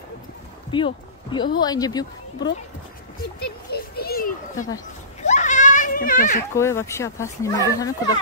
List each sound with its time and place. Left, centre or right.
0.7 s speech: centre
3.7 s children playing: left
6.5 s speech: centre